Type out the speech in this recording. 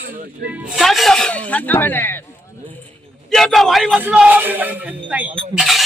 சண்டவனே இந்த வைவசுலோகத்தை.